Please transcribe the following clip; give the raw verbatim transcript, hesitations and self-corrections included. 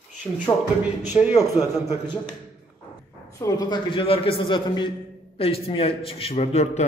Şimdi çok da bir şey yok zaten takacak. Slota takacağız. Arkasında zaten bir H D M I çıkışı var. dört tane.